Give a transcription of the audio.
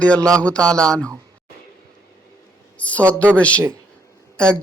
রাদিয়াল্লাহু তাআলা আনহু। ছদ্মবেশে। এক।